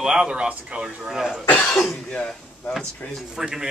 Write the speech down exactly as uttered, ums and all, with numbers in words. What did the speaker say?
Allow the Rasta colors around. Yeah, but yeah, that was crazy. Freaking me.